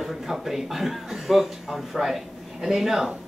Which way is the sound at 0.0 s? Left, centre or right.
Centre.